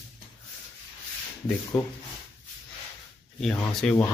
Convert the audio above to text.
देखो यहाँ से वहाँ।